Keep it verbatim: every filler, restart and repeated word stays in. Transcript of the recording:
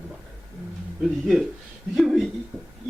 많아요. 그래서 이게 이게 왜 이,